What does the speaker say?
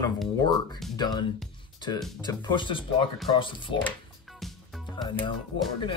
Of work done to push this block across the floor. Now, what we're going to